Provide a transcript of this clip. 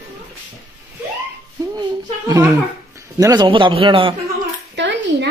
你俩怎么不打扑克呢？等你呢。